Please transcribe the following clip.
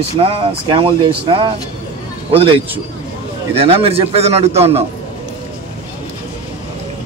చేసినా స్కాములు చేసినా వదిలేయచ్చు. ఇదేనా మీరు చెప్పేదని అడుగుతా ఉన్నాం.